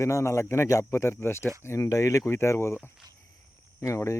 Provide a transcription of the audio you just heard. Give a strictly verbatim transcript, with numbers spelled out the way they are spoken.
ದಿನ ನಾಲ್ಕು ದಿನ ಗ್ಯಾಪ್ ಬರ್ತಾ ಇರ್ತದೆ ಅಷ್ಟೇ. ಇನ್ನು ಡೈಲಿ ಕುಯ್ತಾ ಇರ್ಬೋದು. ಈಗ ನೋಡಿ.